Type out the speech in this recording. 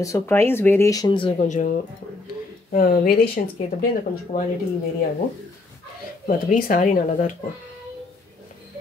So price variations கொஞ்சம் வேரியேஷன்ஸ்க்கு ஏற்றபடி அந்த கொஞ்சம் குவாலிட்டி வேரி ஆகும். மற்றபடி சாரீ நல்லா தான் இருக்கும்.